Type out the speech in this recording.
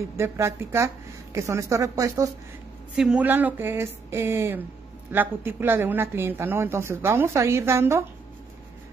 De práctica, que son estos repuestos, simulan lo que es la cutícula de una clienta, ¿no? Entonces vamos a ir dando.